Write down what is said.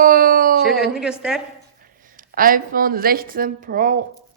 Şöyle önünü göster. iPhone 16 Pro.